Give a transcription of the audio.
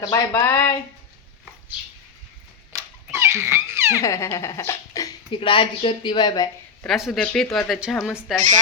Bye bye. इकडं आजी करते बाय बाय. तर असू द्या, पितो आता चहा मस्त असा.